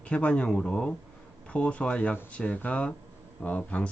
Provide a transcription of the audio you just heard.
개방형으로 포소화 약제가